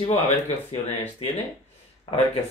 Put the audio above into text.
A ver qué opciones tiene. A ver qué